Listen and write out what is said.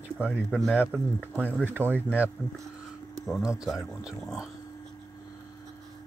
He's been napping, playing with his toys, napping, going outside once in a while.